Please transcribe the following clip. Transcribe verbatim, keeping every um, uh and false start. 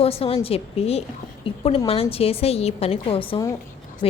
కోసం అని చెప్పి ఇప్పుడు మనం చేసే ఈ పని కోసం.